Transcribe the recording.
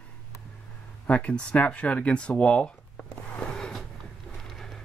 That can snap shut against the wall.